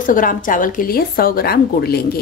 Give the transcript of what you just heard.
200 ग्राम चावल के लिए 100 ग्राम गुड़ लेंगे।